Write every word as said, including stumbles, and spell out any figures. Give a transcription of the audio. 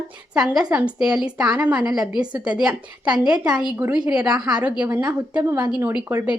ಸಂಘ ಸಂಸ್ಥೆಯಲ್ಲಿ ಸ್ಥಾನಮಾನ ಲಭಿಸುತ್ತದೆ. ತಂದೆ ತಾಯಿ, ಗುರು ಹಿರಿಯರ ಆರೋಗ್ಯವನ್ನು ಉತ್ತಮವಾಗಿ ನೋಡಿಕೊಳ್ಬೇಕು.